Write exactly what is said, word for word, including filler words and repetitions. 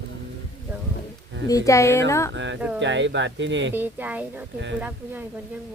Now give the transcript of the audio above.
ม โดย ดีใจเนาะ อ่าสุขใจบาดที่นี่ ดีใจเนาะที่ผู้รักผู้ใหญ่เพิ่นยัง